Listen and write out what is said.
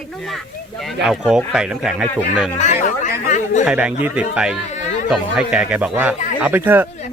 เอาโค้กใส่น้ำแข็งให้ถุงหนึ่ง ให้แบงค์20ไปส่งให้แกแกบอกว่าเอาไปเถอะ